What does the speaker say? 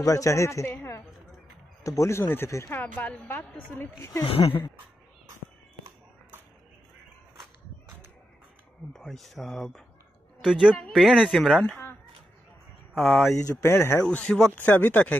बार चढ़े थे। हाँ। तो बोली सुने थे फिर? हाँ, बात तो सुनी थी। भाई साहब, तो जो पेड़ है सिमरन, हाँ। ये जो पेड़ है उसी वक्त से अभी तक है।